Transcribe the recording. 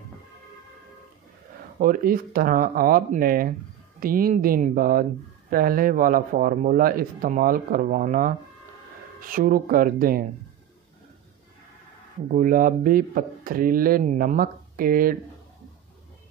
और इस तरह आपने 3 दिन बाद पहले वाला फार्मूला इस्तेमाल करवाना शुरू कर दें। गुलाबी पथरीले नमक के।